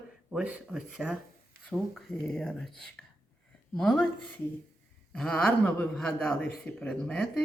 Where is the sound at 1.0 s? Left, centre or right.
Centre.